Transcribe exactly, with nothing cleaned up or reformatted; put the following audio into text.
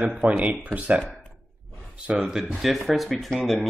point eight percent. So the difference between the